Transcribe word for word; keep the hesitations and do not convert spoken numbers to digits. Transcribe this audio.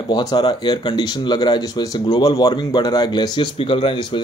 बहुत सारा air condition लग रहा है, जिस वजह से ग्लोबल वार्मिंग बढ़ रहा है, ग्लेशियर्स पिघल रहे हैं, जिस वजह।